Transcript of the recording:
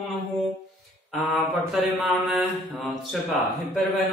Nohu. A pak tady máme třeba hyperventilaci.